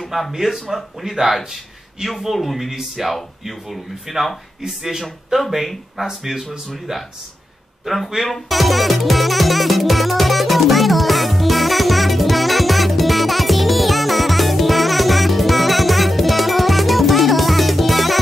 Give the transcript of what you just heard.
Na mesma unidade e o volume inicial e o volume final estejam também nas mesmas unidades. Tranquilo?